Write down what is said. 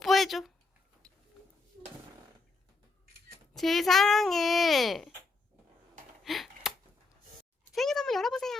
뽀뽀해줘. 제이 사랑해. 생일 선물 열어보세요.